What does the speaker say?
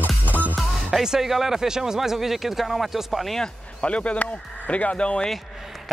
É isso aí, galera. Fechamos mais um vídeo aqui do canal Matheus Palinha. Valeu, Pedrão. Obrigadão aí.